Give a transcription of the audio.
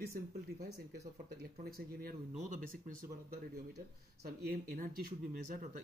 Simple device. In case of for the electronics engineer, we know the basic principle of the radiometer. Some EM energy should be measured or the